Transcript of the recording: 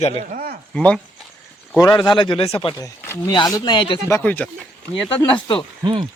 झालं मग कोराड झाला तो लय सपाट आहे. मी आलोच नाही याच्यात. दाखव हिच्यात. मी येतच नसतो.